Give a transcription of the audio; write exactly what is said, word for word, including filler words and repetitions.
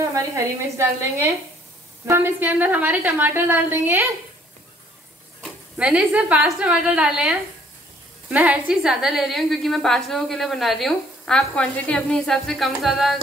हमारी हरी मिर्च डाल देंगे। हम इसके अंदर हमारे टमाटर डाल देंगे। मैंने इसमें पांच टमाटर डाले हैं। मैं हर चीज़ ज़्यादा ले रही हूँ क्योंकि मैं पांच लोगों के लिए बना रही हूँ। आप क्वांटिटी अपने हिसाब से कम ज़्यादा।